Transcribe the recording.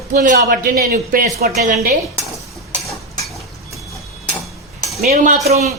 ఉప్పు ఉంది కాబట్టి నేను ఉప్పు వేసుకోవట్లేదండి. మీరు మాత్రం.